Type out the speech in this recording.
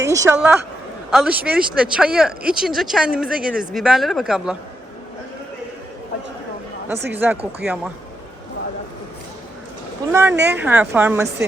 İnşallah alışverişle çayı içince kendimize geliriz. Biberlere bak abla. Nasıl güzel kokuyor ama. Bunlar ne? Ha, farmasi.